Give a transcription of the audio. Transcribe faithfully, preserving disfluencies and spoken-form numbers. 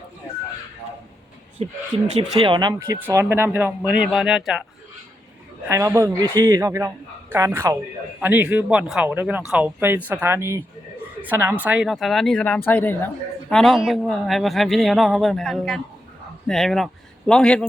คลิปกินคลิปเที่ยวนำคลิปสอนไปนำพี่น้องมื้อนี้บ่าวเนี่ยจะ ให้มาเบิ่งวิธีเนาะพี่น้องการเข้าอันนี้คือบ่อนเข้าเด้อพี่น้องเข้าไปสถานี สนามไซเนาะสถานีสนามไซได้เนาะเอาน้องเบิ่งให้ให้พี่นี่น้องเขาเบิ่งหน่อยเออ เนี่ยให้พี่น้องลองเฮ็ดเบิ่ง